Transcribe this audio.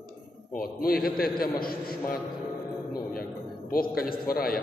Вот. Ну і гэтая тэма шмат, ну, як бы, Бог, калі стварае.